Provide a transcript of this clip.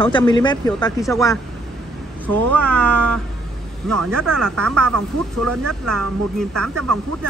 600mm hiệu Takisawa. Số nhỏ nhất là 83 vòng phút, số lớn nhất là 1800 vòng phút nha.